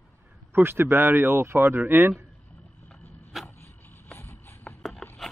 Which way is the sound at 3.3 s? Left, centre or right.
Centre.